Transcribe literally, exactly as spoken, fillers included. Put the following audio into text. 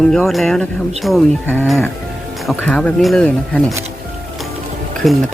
ยอดแล้วนะคะคุณผู้ชมนี่ค่ะ ขาวๆแบบนี้เลยนะคะเนี่ย ขึ้นมา